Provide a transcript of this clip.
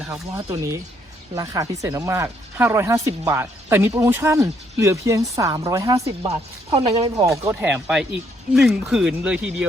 นะครับว่าตัวนี้ราคาพิเศษมากๆ550 บาท แต่มีโปรโมชั่นเหลือเพียง 350 บาท เท่านั้นยังไม่พอก็แถมไปอีก 1 ผืนเลยทีเดียว